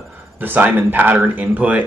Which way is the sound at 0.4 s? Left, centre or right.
Right.